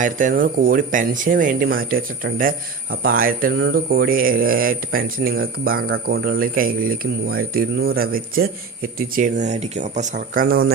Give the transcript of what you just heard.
1500 കോടി പെൻഷന് വേണ്ടി മാറ്റി വെച്ചിട്ടുണ്ട്. അപ്പോൾ 1500 കോടി ആയിട്ട് പെൻഷൻ നിങ്ങൾക്ക് ബാങ്ക് അക്കൗണ്ടുകളിലേക്ക് കൈകളിലേക്ക് 3200 രൂപ വെച്ച് എത്തിച്ചേരുന്നതായിരിക്കും. അപ്പോൾ സർക്കാർ നൽകുന്ന.